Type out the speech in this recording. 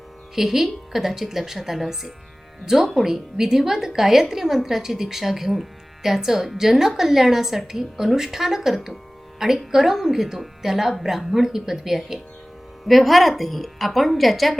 हेही कदाचित लक्षात आलं असेल. जो कोणी विधिवत गायत्री मंत्राची दीक्षा घेऊन त्याचं जनकल्याणासाठी अनुष्ठान करतो आणि करवून घेतो त्याला ब्राह्मण ही पदवी आहे. व्यवहारातही आपण ज्याच्याकडे